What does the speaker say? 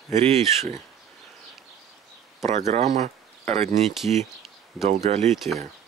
Рейши. Программа «Родники долголетия».